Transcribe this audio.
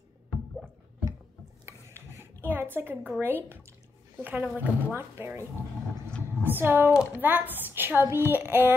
Yeah, it's like a grape and kind of like a blackberry. So that's Chubby.